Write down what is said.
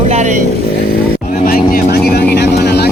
ઉતારે. હવે બાઈક ને ભાંગી ભાંગી નાખવાના.